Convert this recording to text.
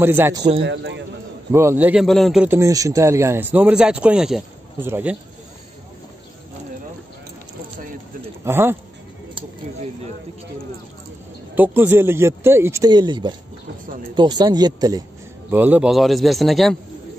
Nomeringizni aytib qo'ying. Bo'ldi, lekin bilinib turibdi men uchun tayyorlaganingiz. Nomeringizni aytib qo'ying aka. Uzr aka. 97lik. Aha. 957 251. 957 251. 97lik. Bo'ldi, bozoringiz bersin akam.